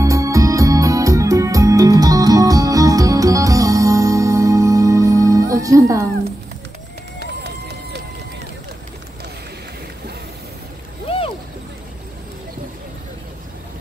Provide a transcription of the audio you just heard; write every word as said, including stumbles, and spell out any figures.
Ua tsaug ntau.